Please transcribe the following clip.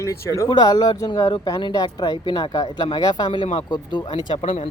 ఇప్పుడు అల్లు అర్జున్ గారు pan India actor అయిపోయినాక ఇట్లా మెగా ఫ్యామిలీ మాకొద్దు అని చెప్పడం.